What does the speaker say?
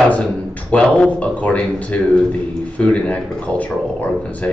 2012, according to the Food and Agricultural Organization.